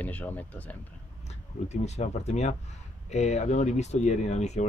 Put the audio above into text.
Ce lo metto sempre. L'ultimissima parte mia, abbiamo rivisto ieri nell'amichevole.